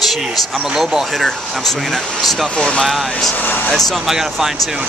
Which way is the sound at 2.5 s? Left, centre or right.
Centre.